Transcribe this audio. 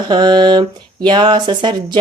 या ससर्ज।